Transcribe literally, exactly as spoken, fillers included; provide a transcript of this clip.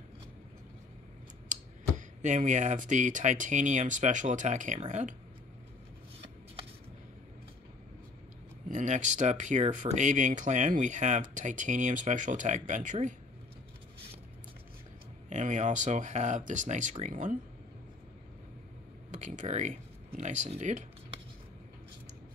Then we have the Titanium Special Attack Hammerhead. And next up here for Avian Clan, we have Titanium Special Attack Ventry. And we also have this nice green one. Looking very nice indeed.